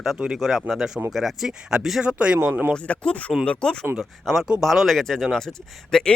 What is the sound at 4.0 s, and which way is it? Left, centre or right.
Speech, centre.